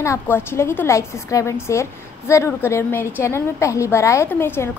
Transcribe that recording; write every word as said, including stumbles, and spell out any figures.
आपको अच्छी लगी तो like, subscribe and share ज़रूर करें। मेरे चैनल में पहली बार आए तो मेरे चैनल को।